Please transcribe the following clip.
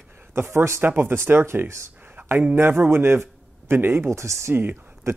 the first step of the staircase, I never would have been able to see the